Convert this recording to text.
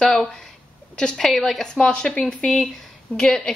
So just pay like a small shipping fee, get a